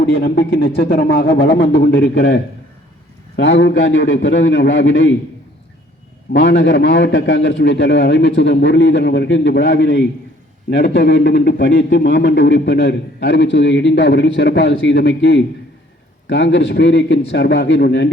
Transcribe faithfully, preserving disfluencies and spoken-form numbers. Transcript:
நம்பிக்கை நட்சத்திரமாக வலம் வந்து கொண்டிருக்கிற ராகுல் காந்தியுடைய பிறந்த விழாவினை மாநகர மாவட்ட காங்கிரசுடைய தலைவர் அருமைச்சோதரர் முரளிதரன் அவர்கள் இந்த விழாவினை நடத்த வேண்டும் என்று பணித்து மாமன்ற உறுப்பினர் அருமைச்சோதரர் இடிந்தா அவர்கள் சிறப்பாக செய்தமைக்கு காங்கிரஸ் பேரியக்கின் சார்பாக என்னுடைய நன்றி.